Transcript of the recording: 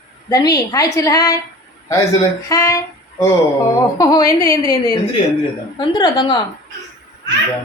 தன்வி, hi சொல்லு, hi. Hi சொல்லு. Hi. ஓ. ஓ, எந்திரி எந்திரி எந்திரி. எந்திரி எந்திரி தான். வந்துடும் தங்கம்.